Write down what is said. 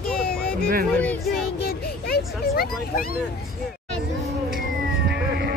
زين. I want to play.